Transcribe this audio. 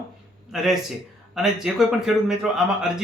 રહેશે. અને જે કોઈ પણ ખેડૂત મિત્રો આમાં અરજી